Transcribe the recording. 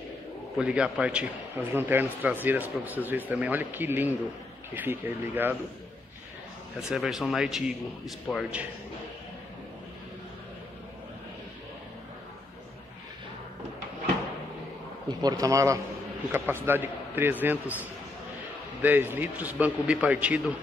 Vou ligar a parte das lanternas traseiras para vocês verem também. Olha que lindo que fica aí ligado. Essa é a versão Night Eagle Sport. Um porta-mala com capacidade de 310 litros, banco bipartido.